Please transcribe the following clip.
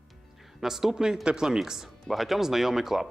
Наступний тепломікс, багатьом знайомий клапан.